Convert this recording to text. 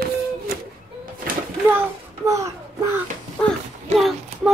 No more, mama, no more.